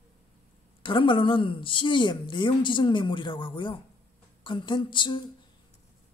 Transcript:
다른 말로는 CAM, 내용 지정 메모리라고 하고요. 컨텐츠.